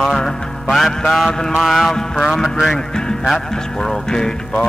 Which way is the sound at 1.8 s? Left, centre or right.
Centre.